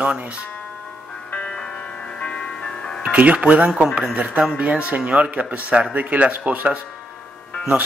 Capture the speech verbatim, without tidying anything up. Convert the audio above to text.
Y que ellos puedan comprender también, Señor, que a pesar de que las cosas no